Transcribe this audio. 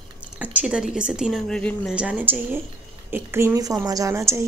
अच्छी तरीके से तीनों इंग्रेडिएंट मिल जाने चाहिए, एक क्रीमी फॉर्म आ जाना चाहिए।